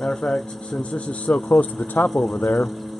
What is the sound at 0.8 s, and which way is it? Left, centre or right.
Speech, left.